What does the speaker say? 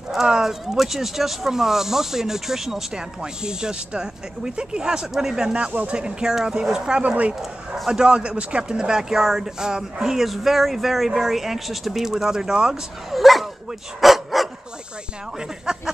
Which is just from mostly a nutritional standpoint. He just, we think he hasn't really been that well taken care of. He was probably a dog that was kept in the backyard. He is very, very, very anxious to be with other dogs, which, like right now.